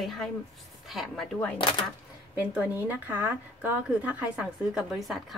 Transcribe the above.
ให้แถมมาด้วยนะคะ เป็นตัวนี้นะคะ ก็คือถ้าใครสั่งซื้อกับบริษัทค่ะ